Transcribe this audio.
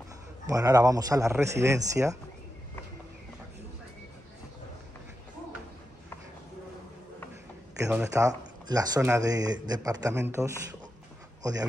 Bueno, ahora vamos a la residencia, que es donde está la zona de departamentos o de